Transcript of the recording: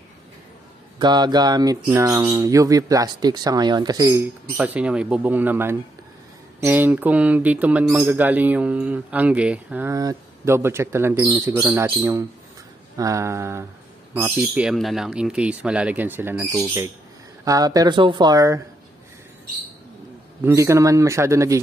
Gagamit ng UV plastic sa ngayon kasi kung pansin nyo may bubong naman. And kung dito man manggagaling yung angge, double check na lang din siguro natin yung mga ppm na lang in case malalagyan sila ng tubig. Pero so far, hindi ko naman masyado nagiging